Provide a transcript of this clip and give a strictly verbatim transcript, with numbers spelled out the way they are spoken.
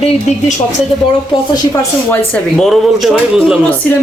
এই দিক দিয়ে সবচাইতে বড় পঁচাশি percent oil saving. বড় বলতে ভাই বুঝলাম না।